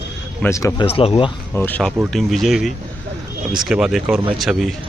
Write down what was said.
Match का फैसला हुआ और शाहपुर टीम विजयी हुई। अब इसके बाद एक और मैच अभी।